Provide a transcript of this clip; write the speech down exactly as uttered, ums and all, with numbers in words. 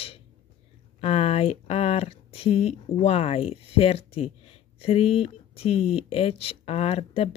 I R T Y thirty three T H R.